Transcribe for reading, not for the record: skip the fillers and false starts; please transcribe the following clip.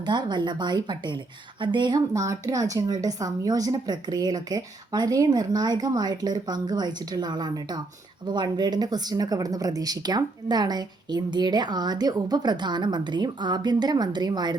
സർദാർ വല്ലഭായി പട്ടേൽ. അദ്ദേഹം നാട്ടുരാജ്യങ്ങളുടെ സംയോജന പ്രക്രിയയിലൊക്കെ വളരെ നിർണായകമായിട്ടുള്ളൊരു പങ്ക് വഹിച്ചിട്ടുള്ള ആളാണ് കേട്ടോ. അപ്പോൾ വൺ വേർഡിന്റെ ക്വസ്റ്റ്യനൊക്കെ ഇവിടുന്ന് പ്രതീക്ഷിക്കാം. എന്താണ്? ഇന്ത്യയുടെ ആദ്യ ഉപപ്രധാനമന്ത്രിയും ആഭ്യന്തരമന്ത്രിയുമായിരുന്ന.